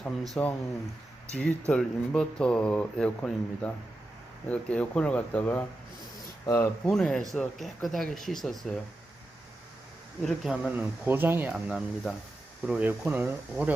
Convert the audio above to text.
삼성 디지털 인버터 에어컨입니다. 이렇게 에어컨을 갖다가 분해해서 깨끗하게 씻었어요. 이렇게 하면 고장이 안 납니다. 그리고 에어컨을 오래.